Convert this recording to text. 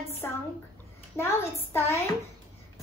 Sunk. Now it's time.